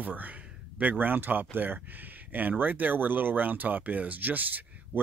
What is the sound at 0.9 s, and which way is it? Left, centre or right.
Speech, right.